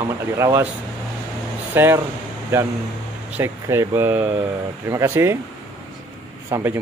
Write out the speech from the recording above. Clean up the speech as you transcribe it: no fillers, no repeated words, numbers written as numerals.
Muhammad Ali Rawas, share dan subscribe. Terima kasih. Sampai jumpa.